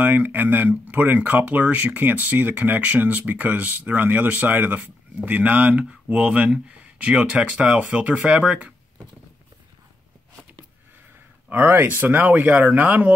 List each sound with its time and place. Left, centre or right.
0.0 s speech: right
11.5 s speech: right